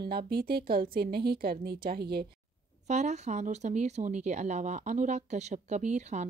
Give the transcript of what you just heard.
तुलना बीते कल से नहीं करनी चाहिए। फराह खान और समीर सोनी के अलावा अनुराग कश्यप, कबीर खान।